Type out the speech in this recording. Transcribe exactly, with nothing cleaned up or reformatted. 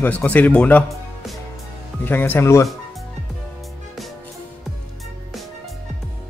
Con series bốn đâu. Mình cho anh em xem luôn.